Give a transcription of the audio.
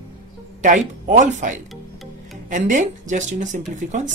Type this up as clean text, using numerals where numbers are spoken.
Type all file and then just simply click on